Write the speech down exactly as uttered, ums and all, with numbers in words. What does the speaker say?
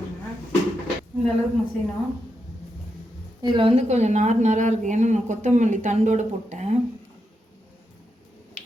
இந்த அளவுக்கு மசியணும். இதில் வந்து கொஞ்சம் நார் நாராக இருக்குது, ஏன்னா நான் கொத்தமல்லி தண்டோடு போட்டேன்.